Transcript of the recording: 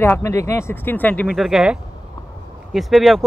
हाथ में देख रहे हैं 16 सेंटीमीटर का है। इस पर भी आपको।